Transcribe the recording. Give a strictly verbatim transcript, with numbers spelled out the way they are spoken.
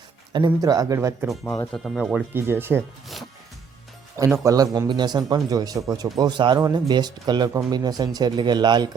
અને મિત્રો, આગળ વાત કરવામાં આવે તો તમે ઓળખી જે છે એનો કલર કોમ્બિનેશન પણ જોઈ શકો છો. બહુ સારો અને best colour combination છે, એટલે કે લાલ.